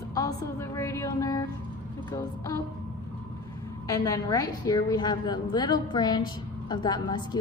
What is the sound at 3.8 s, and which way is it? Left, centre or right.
A woman's voice, centre.